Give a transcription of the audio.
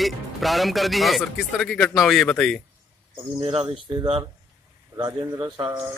प्रारंभ कर दी है। सर, किस तरह की घटना हुई है बताइए। अभी मेरा रिश्तेदार राजेंद्र।